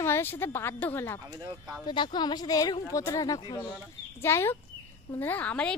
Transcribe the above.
তোমাদের সাথে বাধ্য হলাম। তো দেখো আমার সাথে এরকম প্রতারণা করলো। যাই হোক বন্ধুরা, আমার এই।